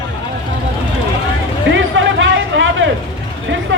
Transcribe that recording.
Disqualify হবে।